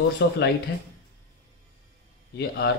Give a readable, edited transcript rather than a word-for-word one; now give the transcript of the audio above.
Source of light है, ये are.